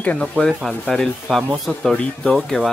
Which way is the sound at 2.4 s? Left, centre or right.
Centre.